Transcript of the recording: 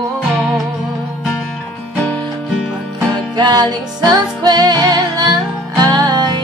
Pagkagaling sa eskwela ay